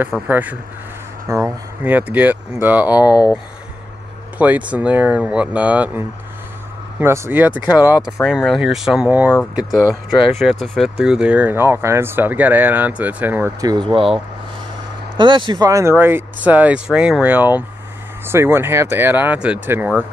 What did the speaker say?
Different pressure. You have to get the all plates in there and whatnot, and mess. You have to cut out the frame rail here some more, get the drive shaft to fit through there, and all kinds of stuff. You got to add on to the tinwork too as well. Unless you find the right size frame rail, so you wouldn't have to add on to the tin work.